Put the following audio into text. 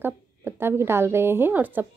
का पत्ता भी डाल रहे हैं और सब।